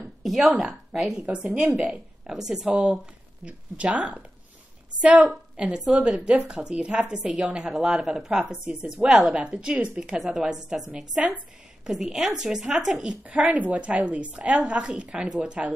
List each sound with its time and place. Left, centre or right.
0.2 s a woman's voice: centre
1.1 s a woman's voice: centre
2.2 s a woman's voice: centre
13.2 s a woman's voice: right